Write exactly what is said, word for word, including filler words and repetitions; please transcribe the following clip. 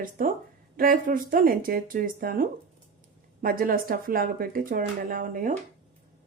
Dry ఫ్రూట్స్తో నేను చేసి చూపిస్తాను. మధ్యలో స్టఫ్ లాగా పెట్టి చూడండి ఎలా ఉన్నాయో.